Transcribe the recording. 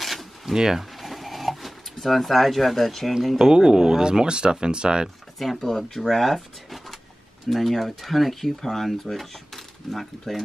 Yeah. So inside you have the changing. Oh, there's more stuff inside. A sample of Dreft. And then you have a ton of coupons, which I'm not complaining.